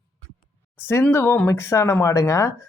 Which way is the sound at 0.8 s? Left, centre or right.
Left.